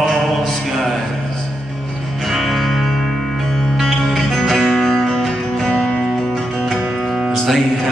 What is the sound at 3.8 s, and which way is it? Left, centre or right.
Music, centre.